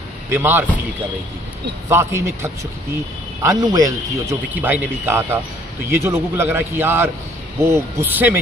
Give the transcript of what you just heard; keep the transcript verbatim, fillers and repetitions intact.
बीमार फील कर रही थी, वाकई में थक चुकी थी, अनवेल थी। और जो विकी भाई ने भी कहा था, तो ये जो लोगों को लग रहा है कि यार वो गुस्से में।